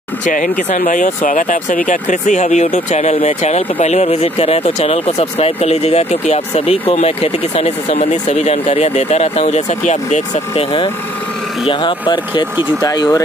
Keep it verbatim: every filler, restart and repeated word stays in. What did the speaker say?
जय हिंद किसान भाइयों, स्वागत है आप सभी का कृषि hub YouTube channel में। चैनल पर पहली बार विजिट कर रहे हैं तो चैनल को सब्सक्राइब कर लीजिएगा, क्योंकि आप सभी को मैं खेती किसानी से संबंधित सभी जानकारियां देता रहता हूं। जैसा कि आप देख सकते हैं, यहां पर खेत की जुताई हो रही।